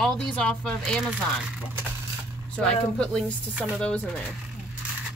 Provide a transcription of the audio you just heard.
All these off of Amazon. So I can put links to some of those in there.